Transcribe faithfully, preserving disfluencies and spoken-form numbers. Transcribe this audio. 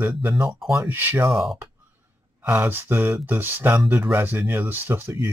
They're, they're not quite as sharp as the, the standard resin, you know, the stuff that you